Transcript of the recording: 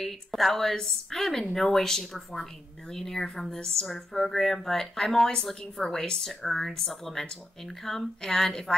I am in no way, shape, or form a millionaire from this sort of program, but I'm always looking for ways to earn supplemental income. And if I